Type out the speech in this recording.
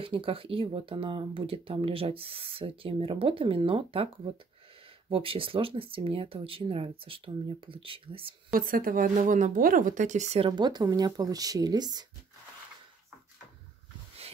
Техниках, и вот она будет там лежать с теми работами, но так вот в общей сложности мне это очень нравится, что у меня получилось. Вот с этого одного набора вот эти все работы у меня получились.